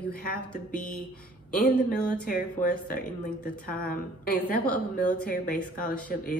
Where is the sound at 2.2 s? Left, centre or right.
Left.